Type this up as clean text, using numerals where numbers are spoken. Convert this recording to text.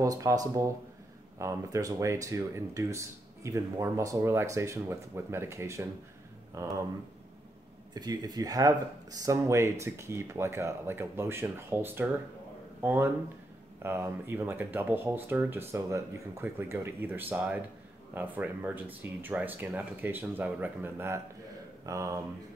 As possible. If there's a way to induce even more muscle relaxation with medication. If you have some way to keep like a lotion holster on, even like a double holster, just so that you can quickly go to either side for emergency dry skin applications, I would recommend that.